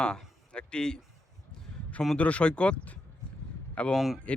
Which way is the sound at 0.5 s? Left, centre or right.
Centre.